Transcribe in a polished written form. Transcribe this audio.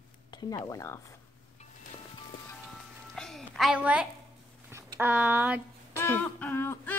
Turn that one off. I want.